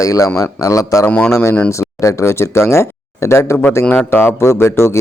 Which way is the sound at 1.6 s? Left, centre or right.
Left.